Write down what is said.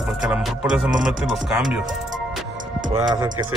Porque a lo mejor por eso no mete los cambios. Puede hacer que sea.